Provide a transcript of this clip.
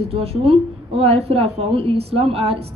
Situasjon. Å være frafallen i islam er.